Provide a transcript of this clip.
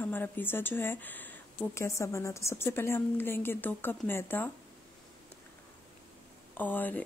हमारा पिज़्ज़ा जो है वो कैसा बना। तो सबसे पहले हम लेंगे 2 कप मैदा और।